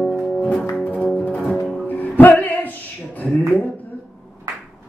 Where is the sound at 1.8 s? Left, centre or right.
Left.